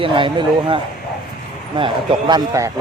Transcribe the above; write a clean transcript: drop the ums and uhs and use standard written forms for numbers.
ยังไงไม่รู้ฮะ แม่กระจกลั่นแตก